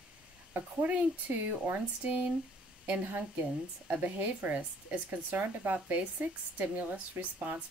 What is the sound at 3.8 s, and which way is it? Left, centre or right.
A woman's voice, right.